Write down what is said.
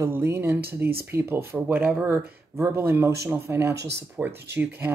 Lean into these people for whatever verbal, emotional, financial support that you can.